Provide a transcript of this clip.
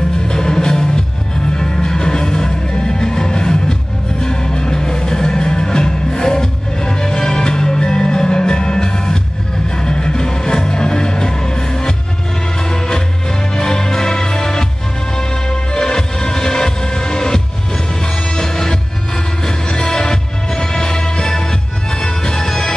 (no speech)